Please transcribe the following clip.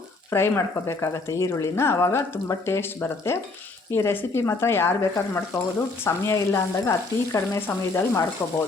Fry ಮಾಡ್ಕೋಬೇಕಾಗತ್ತೆ ಈರುಳ್ಳಿನ. ಆವಾಗ ತುಂಬ ಟೇಸ್ಟ್ ಬರುತ್ತೆ. ಈ ರೆಸಿಪಿ ಮಾತ್ರ ಯಾರು ಬೇಕಾದ್ರೂ ಮಾಡ್ಕೋಬೋದು. ಸಮಯ ಇಲ್ಲ ಅಂದಾಗ ಅತಿ ಕಡಿಮೆ ಸಮಯದಲ್ಲಿ ಮಾಡ್ಕೋಬೋದು.